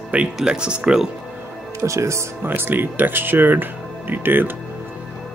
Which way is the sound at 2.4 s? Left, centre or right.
Right.